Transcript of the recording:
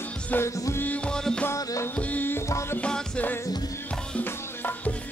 Said we wanna party, we wanna party.